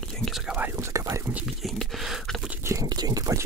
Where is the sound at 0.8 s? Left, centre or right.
Right.